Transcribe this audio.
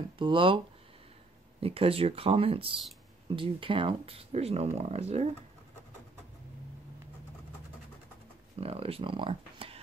Below, because your comments do count. There's no more, is there? No, there's no more.